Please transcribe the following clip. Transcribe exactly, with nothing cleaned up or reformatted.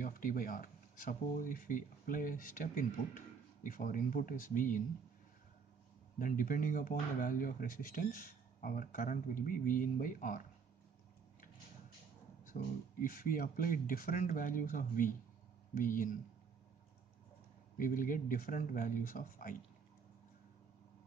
Of t by R. Suppose if we apply a step input, if our input is V in, then depending upon the value of resistance, our current will be V in by R. So if we apply different values of V, V in, we will get different values of I.